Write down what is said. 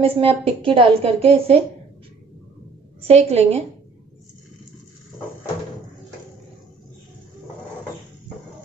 इसमें अब टिक्की डाल करके इसे सेक लेंगे।